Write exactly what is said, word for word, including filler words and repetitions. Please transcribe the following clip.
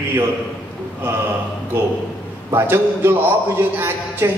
Period uh, go. បាទអញ្ចឹងយល់ល្អគឺយើងអាចចេះ។